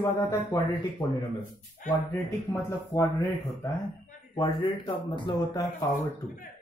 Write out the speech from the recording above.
बाद आता है quadratic polynomial. Quadratic मतलब क्वाड्रेट होता है, क्वाड्रेट का मतलब होता है पावर 2।